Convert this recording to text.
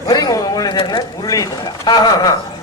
ಬರೀ ಮುರಳೀಧರನ? ಮುರಳೀಧರ. ಹಾ ಹಾ ಹಾ.